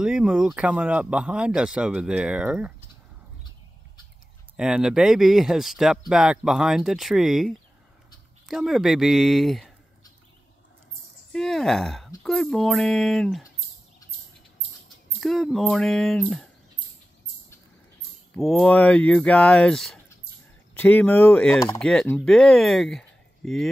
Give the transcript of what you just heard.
Limu coming up behind us over there. And the baby has stepped back behind the tree. Come here, baby. Yeah, good morning. Good morning. Boy, you guys, Timu is getting big.